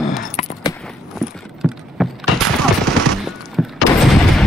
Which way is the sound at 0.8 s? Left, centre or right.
Centre.